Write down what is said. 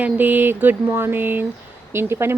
అండి, good morning. ఇంటి పని.